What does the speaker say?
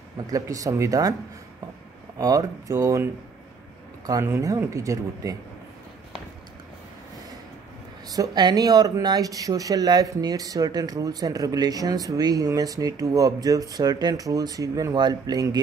मतलब कि संविधान और जो कानून है उनकी ज़रूरतें। So any organized social life needs certain rules and regulations. We humans need to observe certain rules even while playing.